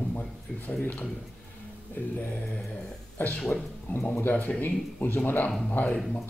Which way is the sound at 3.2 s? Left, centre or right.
Left.